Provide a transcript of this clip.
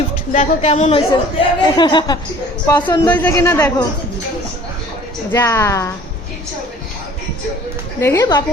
দেখো কেমন হয়েছে, পছন্দ হয়েছে কিনা দেখো। যা দেখি বাপু।